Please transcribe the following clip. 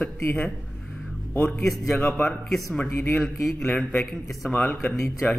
सकती है और किस जगह पर किस मटेरियल की ग्लैंड पैकिंग इस्तेमाल करनी चाहिए।